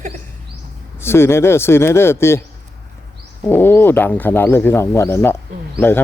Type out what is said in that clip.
ซื้อในเด้อ ซื้อในเด้อติ โอ้ ดังขนาดเลยพี่น้องงวดนั้นเนาะ ได้ทั้ง